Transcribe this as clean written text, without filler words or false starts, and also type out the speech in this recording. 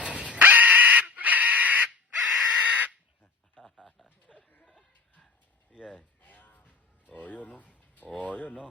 Yeah. Oh, yun, no? Oh, yun, no?